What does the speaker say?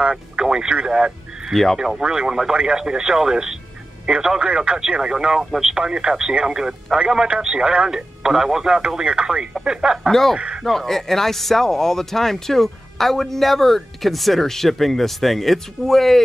Going through that. Yeah. You know, really, when my buddy asked me to sell this, he goes, "Oh, great, I'll cut you in." I go, no, just buy me a Pepsi. I'm good. And I got my Pepsi. I earned it, but I was not building a crate. No, and I sell all the time, too. I would never consider shipping this thing. It's way